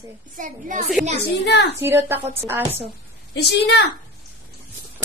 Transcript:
Sadla. Sheena! Sino takot sa aso? Sheena!